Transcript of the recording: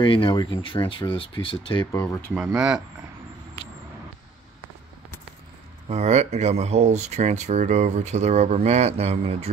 Now we can transfer this piece of tape over to my mat. Alright, I got my holes transferred over to the rubber mat. Now I'm going to drill.